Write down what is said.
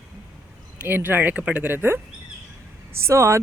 என்று அழைக்கப்படுகிறது. ஸோ.